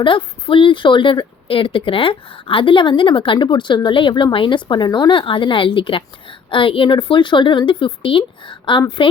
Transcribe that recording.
Full shoulder எடுத்துக்கிறேன். அதில் வந்து நம்ம கண்டுபிடிச்சிருந்தோம்ல எவ்வளோ மைனஸ் பண்ணணும்னு, அதை நான் எழுதிக்கிறேன். என்னோடய ஃபுல் ஷோல்டர் வந்து 15. ஃப்ரண்ட்.